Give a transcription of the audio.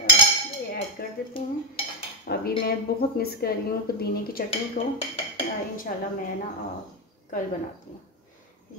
ये ऐड कर देती हूँ। अभी मैं बहुत मिस कर रही हूँ पुदीने की चटनी को, इंशाल्लाह मैं ना कल बनाती हूँ।